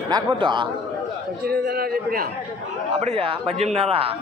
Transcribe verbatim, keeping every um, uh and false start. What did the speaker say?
మేకపోతు పద్దెనిమిదిన్నర చెప్పినా. అప్పుడే పద్దెనిమిదిన్నర.